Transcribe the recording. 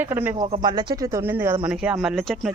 ఇక్కడ మీకు ఒక మల్లె చెట్టు అయితే ఉండింది కదా మనకి, ఆ మల్లె చెట్టును.